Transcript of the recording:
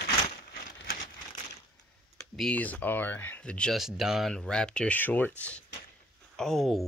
These are the Just Don Raptor shorts. Oh,